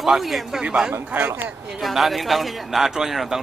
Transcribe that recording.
把门开了，就拿您当拿庄先生当。